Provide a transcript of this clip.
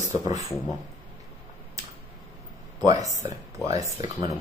Profumo. Può essere, come non.